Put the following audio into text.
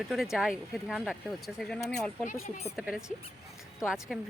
টোরে যাই, ওকে ধ্যান রাখতে হচ্ছে, সেই জন্য আমি অল্প অল্প শ্যুট করতে পেরেছি। তো আজকে আমি।